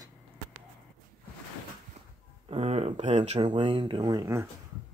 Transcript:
Patrick, what are you doing?